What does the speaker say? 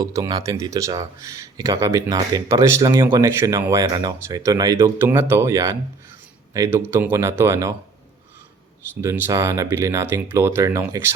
Dugtong natin dito sa ikakabit natin. Pares lang yung connection ng wire, ano. So ito, naidugtong na to, yan. Naidugtong ko na to, ano. Dun sa nabili nating floater ng